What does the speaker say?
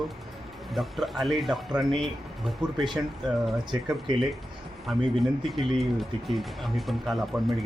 Doctor आले, डॉक्टरांनी भरपूर पेशंट चेकअप केले. आम्ही विनंती केली होती की आम्ही पण काल अपॉइंटमेंट.